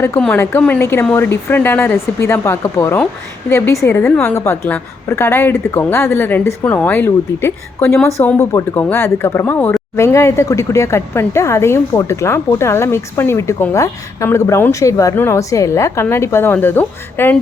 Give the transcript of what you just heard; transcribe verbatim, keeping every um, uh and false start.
எல்லாருக்கும் வணக்கம். இன்றைக்கி நம்ம ஒரு டிஃப்ரெண்ட்டான ரெசிபி தான் பார்க்க போகிறோம். இது எப்படி செய்கிறதுன்னு வாங்க பார்க்கலாம். ஒரு கடாய் எடுத்துக்கோங்க. அதில் ரெண்டு ஸ்பூன் ஆயில் ஊற்றிட்டு கொஞ்சமாக சோம்பு போட்டுக்கோங்க. அதுக்கப்புறமா ஒரு வெங்காயத்தை குட்டி குட்டியாக கட் பண்ணிட்டு அதையும் போட்டுக்கலாம். போட்டு நல்லா மிக்ஸ் பண்ணி விட்டுக்கோங்க. நம்மளுக்கு ப்ரௌன் ஷேட் வரணும்னு அவசியம் இல்லை. கண்ணாடி பதம் வந்ததும் ரெண்டு.